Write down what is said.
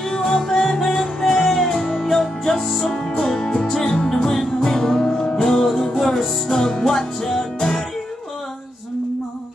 Open-ended, you're just so good pretending when really you're the worst of what your daddy was and more.